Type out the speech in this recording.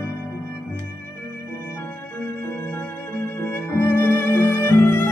(no speech)